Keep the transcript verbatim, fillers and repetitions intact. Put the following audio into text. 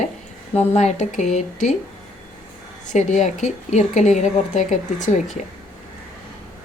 നന്നായിട്ട് കയറ്റി ശരിയാക്കി ഈർക്കലിങ്ങനെ പുറത്തേക്ക് എത്തിച്ച് വയ്ക്കുക.